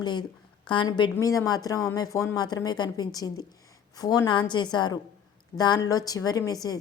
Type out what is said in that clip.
లేదు. కానీ బెడ్ మీద మాత్రం ఆమె ఫోన్ మాత్రమే కనిపించింది. ఫోన్ ఆన్ చేశారు. దానిలో చివరి మెసేజ్.